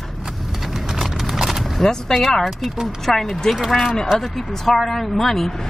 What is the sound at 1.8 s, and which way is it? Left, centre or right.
Speech, centre.